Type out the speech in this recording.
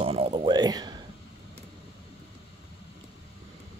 On all the way.